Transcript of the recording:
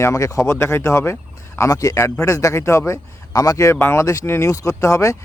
আমাকে খবর দেখাইতে হবে, আমাকে অ্যাডভার্টাইজ দেখাইতে হবে, আমাকে বাংলাদেশ নিয়ে নিউজ করতে হবে।